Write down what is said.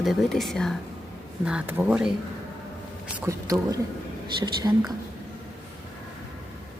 Подивитися на твори, скульптури Шевченка.